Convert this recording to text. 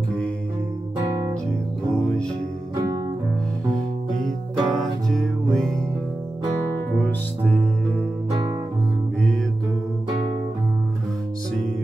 De longe e tarde eu encostei medo. Se